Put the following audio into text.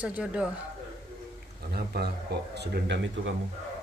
Jodoh. Kenapa kok sedendam itu kamu?